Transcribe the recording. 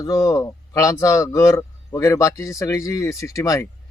जो फळांचा गर वगैरे बाकीची सगळी जी सिस्टीम आहे.